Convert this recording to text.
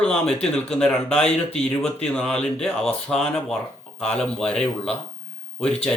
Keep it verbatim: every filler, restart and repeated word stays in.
നാം എത്തി നിൽക്കുന്ന രണ്ടായിരത്തി ഇരുപത്തി നാലിന്റെ അവസാന കാലം വരെയുള്ള ഒരു.